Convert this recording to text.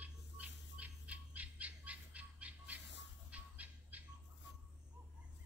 (no speech)